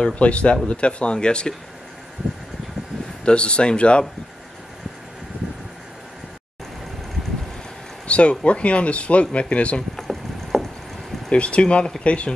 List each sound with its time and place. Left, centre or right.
0.1 s speech: left
3.3 s speech: left
8.1 s speech: left
9.9 s a sound: centre
11.3 s speech: left